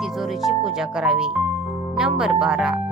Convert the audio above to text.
तिजोरीची पूजा करावी. नंबर 12.